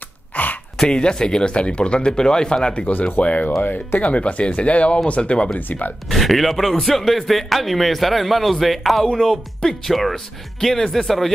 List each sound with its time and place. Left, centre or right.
0.3 s a sound: left
0.8 s speech: left
2.9 s speech: left
3.2 s speech: left
3.4 s speech: left
4.0 s speech: left
5.6 s speech: left
6.0 s a man's voice: centre
9.0 s speech: centre